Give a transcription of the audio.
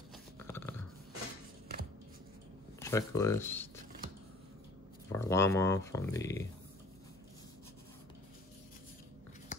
Checklist. Varlamov on the